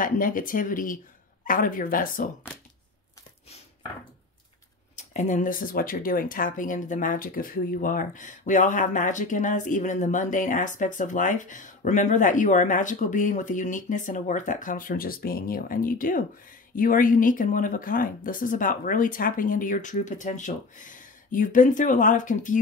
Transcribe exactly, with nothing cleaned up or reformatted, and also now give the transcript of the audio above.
That negativity out of your vessel. And then this is what you're doing, tapping into the magic of who you are. We all have magic in us, even in the mundane aspects of life. Remember that you are a magical being with a uniqueness and a worth that comes from just being you. And you do. You are unique and one of a kind. This is about really tapping into your true potential. You've been through a lot of confusion.